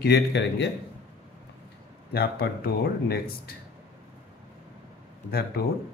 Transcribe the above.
Create करेंगे। यहाँ पर डोर, नेक्स्ट इधर डोर।